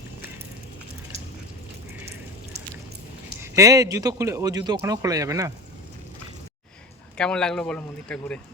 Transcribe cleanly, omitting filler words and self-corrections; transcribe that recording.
হে জুতো খুলে, ও জুতো ওখানেও খোলা যাবে না। কেমন লাগলো বলো মন্দিরটা ঘুরে?